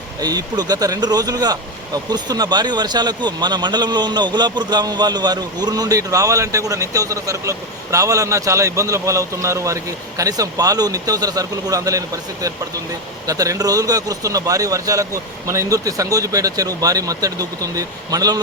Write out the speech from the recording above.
ఇప్పుడు గత 2 రోజులుగా కురుస్తున్న భారీ వర్షాలకు మన మండలంలో ఉన్న ఒగులాపూర్ గ్రామం వాళ్ళు వారు ఊరు నుండి ఇటు రావాలంటే కూడా నిత్యావసర సరుకులకు రావాలన్నా చాలా ఇబ్బందుల పాలవుతున్నారు. వారికి కనీసం పాలు, నిత్యావసర సరుకులు కూడా అందలేని పరిస్థితి ఏర్పడుతుంది. గత 2 రోజులుగా కురుస్తున్న భారీ వర్షాలకు మన ఇందుర్తి సంగోజిపేట చెరువు భారీ మత్తడి దూకుతుంది. మండలంలో.